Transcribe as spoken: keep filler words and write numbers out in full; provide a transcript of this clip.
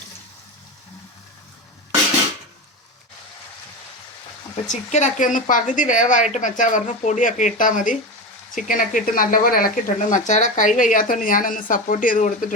അപ്പോൾ ചിക്കനൊക്കെ ഒന്ന് പകുതി വേവായിട്ട് മച്ചാ പറഞ്ഞു പൊടിയൊക്കെ ഇട്ടാൽ മതി. ചിക്കനൊക്കെ ഇട്ട് നല്ലപോലെ ഇളക്കിയിട്ടുണ്ട്. മച്ചാടെ കൈ വയ്യാത്തതുകൊണ്ട് ഞാനൊന്ന് സപ്പോർട്ട് ചെയ്ത് കൊടുത്തിട്ടുണ്ട്.